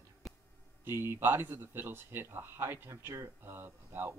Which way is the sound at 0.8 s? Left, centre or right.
Right.